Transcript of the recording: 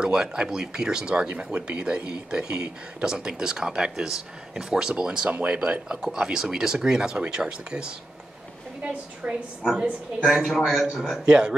To what I believe Peterson's argument would be, that he doesn't think this compact is enforceable in some way, but obviously we disagree, and that's why we charged the case. Have you guys traced this case? Dan, can I add to that? Yeah.